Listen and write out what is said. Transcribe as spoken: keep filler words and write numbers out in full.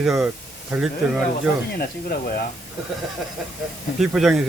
달릴 때 말이죠. 사진이나 찍으라고요. 비포장에서.